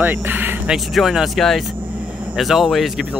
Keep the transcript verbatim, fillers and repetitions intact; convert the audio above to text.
All right, thanks for joining us, guys. As always, give you the